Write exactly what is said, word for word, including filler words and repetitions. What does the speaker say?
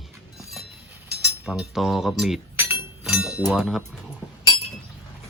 ปังตอกับมีด ทำครัวนะครับ